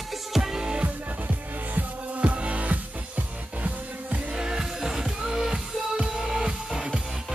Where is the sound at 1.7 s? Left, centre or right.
Right.